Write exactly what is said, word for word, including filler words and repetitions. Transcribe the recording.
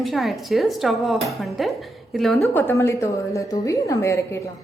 நிமிஷம் ஆயிடுச்சு. Stove off பண்ணிட்டு இதில் வந்து கொத்தமல்லி தூளை தூவி நம்ம இறக்கிடலாம்.